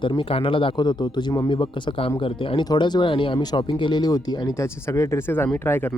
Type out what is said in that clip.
तर मी कान्हाला दाखवत होतो, तुझी मम्मी बघ कसं काम करते. आणि थोड्याच वेळाने आम्ही शॉपिंग केलेली होती आणि त्याचे सगळे ड्रेसेस आम्ही ट्राय करणार.